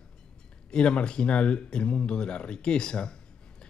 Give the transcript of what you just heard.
Era marginal el mundo de la riqueza.